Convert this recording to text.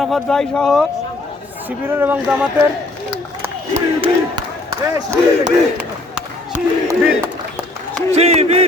আরাফাত ভাই সহ শিবিরের এবং জামাতের। শিবির।